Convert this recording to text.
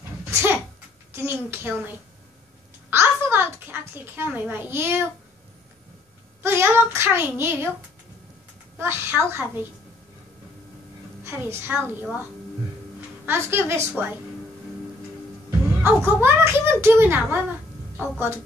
Didn't even kill me. I thought that would actually kill me, right? You. But I'm not carrying you. You're hell heavy. Heavy as hell you are. Let's go this way. Oh god, why am I even doing that? Why am I... Oh god.